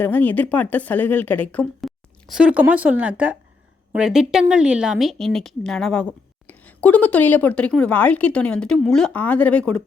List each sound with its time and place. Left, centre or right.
0.0 s speech: centre